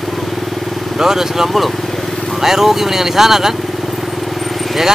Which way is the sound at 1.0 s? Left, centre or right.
Centre.